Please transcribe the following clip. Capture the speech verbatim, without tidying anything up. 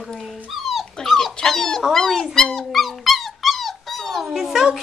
Hungry. Gonna get chubby. I'm always hungry. It's okay.